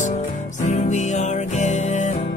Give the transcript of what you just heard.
Here we are again.